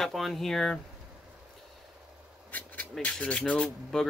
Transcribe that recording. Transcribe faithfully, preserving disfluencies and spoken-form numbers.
Up on here. Make sure there's no booger.